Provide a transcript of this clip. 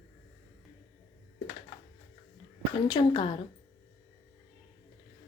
కొంచెం కారం.